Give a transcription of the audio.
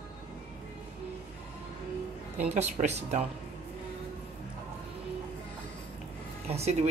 Then just press it down. You can see the way.